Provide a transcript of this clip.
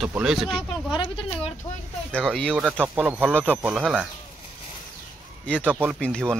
ଚପଲ ଏ ସେଠି। ଘର ଭିତରେ ନା ଘରେ ଥୋଇଛି ତ। ଦେଖ, ଇଏ ଗୋଟେ ଚପଲ, ଭଲ ଚପଲ ହେଲା। ଇଏ ଚପଲ ପିନ୍ଧିବ।